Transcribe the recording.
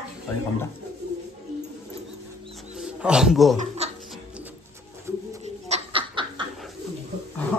अनि खाऊँ त। अम्बो।